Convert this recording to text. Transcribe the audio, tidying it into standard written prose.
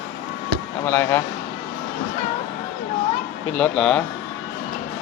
ทำอะไรคะ ขึ้นรถเหรอ?